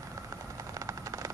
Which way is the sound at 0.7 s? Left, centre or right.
Right.